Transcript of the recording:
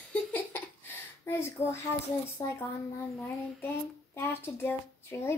My school has this like online learning thing that I have to do. It's really